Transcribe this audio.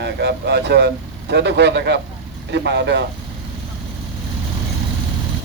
ครับเชิญทุกคนนะครับที่มาด้วย